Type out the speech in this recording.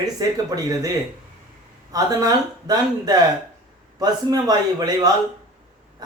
சேர்க்கப்படுகிறது. அதனால் தான் இந்த பசுமை வாயு விளைவால்.